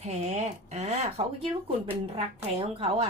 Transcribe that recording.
แท้เขาก็คิดว่าคุณเป็นรักแท้ของเขาอ่ะ